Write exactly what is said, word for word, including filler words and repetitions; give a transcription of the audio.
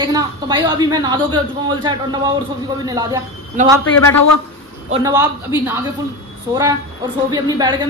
देखना। तो भाई अभी मैं नहा धो के हो चुका हूँ ऑल सेट, और नवाब और सोफी को भी नहला दिया। नवाब तो ये बैठा हुआ, और नवाब अभी नहा के फुल सो रहा है, और सोफी अपनी बेड के।